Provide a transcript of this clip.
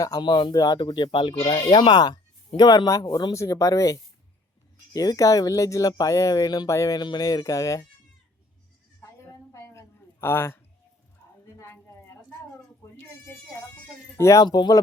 அம்மா வந்து ஆட்டுக்குட்டியை பால் கூறேன். ஏம்மா இங்கே வாருமா, ஒரு நிமிஷம் இங்கே பாருவே. எதுக்காக வில்லேஜில் பையன் வேணும் பையன் வேணும்னே இருக்காங்க? ஆ, ஏன் பொம்பளை?